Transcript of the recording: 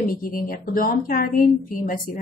می‌گیرین، اقدام کردین توی این مسیر.